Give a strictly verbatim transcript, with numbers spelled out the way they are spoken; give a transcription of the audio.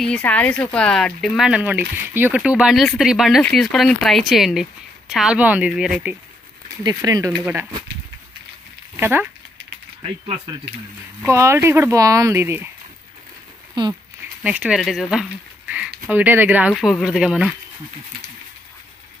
ఈ శారీస్ ఒక డిమాండ్ అనుకోండి. ఈ యొక్క two bundles three bundles తీసుకోవడానికి ట్రై చేయండి. చాలా బాగుంది ఇది, వెరైటీ డిఫరెంట్ ఉంది కూడా కదా. High class varieties madam. Quality కూడా బాగుంది ఇది. నెక్స్ట్ వెరైటీ చూద్దాం. ఒకటే దగ్గర ఆగిపోకూడదుగా మనం.